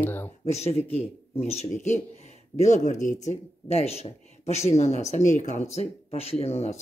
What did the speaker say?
Да. Большевики, меньшевики, белогвардейцы. Дальше пошли на нас американцы, пошли на нас.